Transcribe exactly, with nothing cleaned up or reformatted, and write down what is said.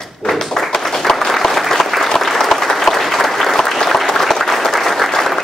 Please.